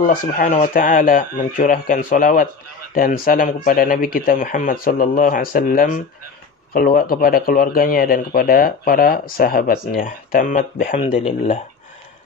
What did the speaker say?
Allah Subhanahu wa taala mencurahkan salawat dan salam kepada Nabi kita Muhammad sallallahu alaihi wasallam, kepada keluarganya dan kepada para sahabatnya. Tamat bihamdillah.